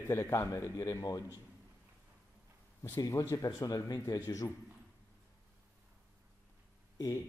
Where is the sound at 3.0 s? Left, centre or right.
Left.